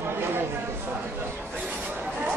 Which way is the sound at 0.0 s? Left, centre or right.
Right.